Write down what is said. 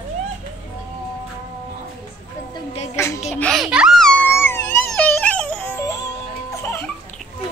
Pantog dagan kay.